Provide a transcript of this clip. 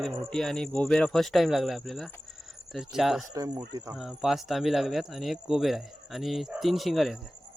मोठी आणि गोबेरा first time लागला आपल्याला. तर चार फर्स्ट टाइम मोठी. पाच तांबी लागल्यात आणि एक गोबेरा आहे आणि तीन शिंगारे आहेत.